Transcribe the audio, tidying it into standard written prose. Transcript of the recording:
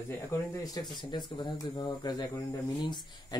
According the structure, সেন্টেন্সকে প্রধানত দুই ভাগ করা যায়, according the meanings and.